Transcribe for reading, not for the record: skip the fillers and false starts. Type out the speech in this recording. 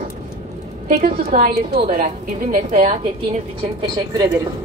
Pegasus ailesi olarak bizimle seyahat ettiğiniz için teşekkür ederiz.